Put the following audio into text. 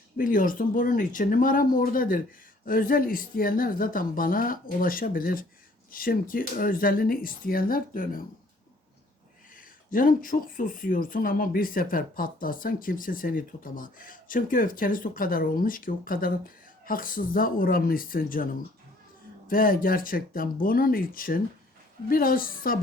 Biliyorsun bunun için numaram oradadır. Özel isteyenler zaten bana ulaşabilir. Çünkü özelini isteyenler dönem. Canım çok susuyorsun ama bir sefer patlatsan kimse seni tutamaz. Çünkü öfkeniz o kadar olmuş ki o kadar haksızlığa uğramışsın canım. Ve gerçekten bunun için biraz sabır.